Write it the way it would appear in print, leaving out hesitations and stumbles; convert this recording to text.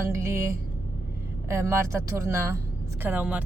Anglii, Marta Turna z kanału Marta.